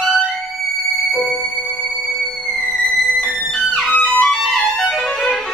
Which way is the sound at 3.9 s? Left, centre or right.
Centre.